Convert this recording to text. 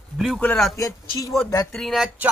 Blue colour आती है, चीज बहुत बेहतरीन है।